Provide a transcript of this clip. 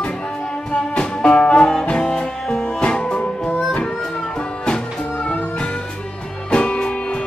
(no speech)